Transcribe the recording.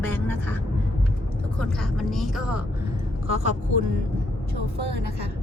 แบงค์นะคะ ทุกคนค่ะ วันนี้ก็ ขอขอบคุณโชเฟอร์นะคะ